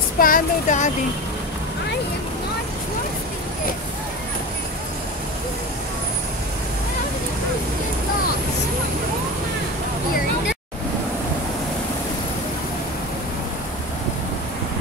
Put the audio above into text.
Follow Daddy. I am not trusting this. How did you get lost? Here.